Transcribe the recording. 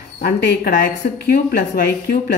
అంటే ఇక్కడ x cube plus y cube plus.